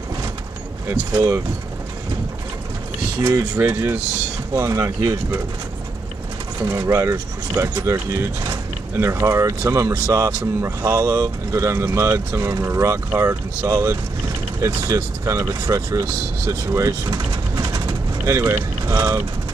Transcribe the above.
It's full of huge ridges. Well, not huge, but from a rider's perspective, they're huge and they're hard. Some of them are soft, some of them are hollow and go down to the mud. Some of them are rock hard and solid. It's just kind of a treacherous situation. Anyway,